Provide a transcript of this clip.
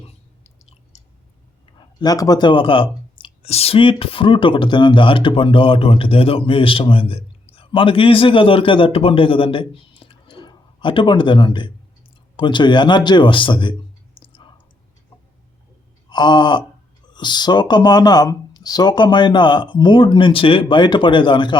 లేకపోతే ఒక sweet fruit ఒకటి తినండి, అరటిపండు అటువంటిది ఏదో మీ ఇష్టమైంది. మనకి ఈజీగా దొరికేది అరటిపండే కదండి. అరటిపండు తినండి, కొంచెం ఎనర్జీ వస్తుంది. ఆ శోకమైన మూడ్ నుంచి బయటపడేదానికి.